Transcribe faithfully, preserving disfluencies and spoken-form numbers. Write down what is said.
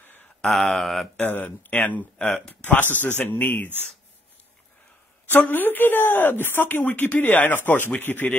uh, uh, and uh, processes and needs. So look at uh, the fucking Wikipedia. And of course, Wikipedia.